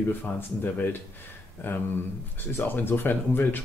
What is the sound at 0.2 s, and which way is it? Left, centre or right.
Speech, left.